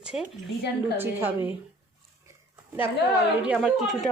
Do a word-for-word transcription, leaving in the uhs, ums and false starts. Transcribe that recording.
লুচি খাবে। দেখো, অলরেডি আমার কিছুটা।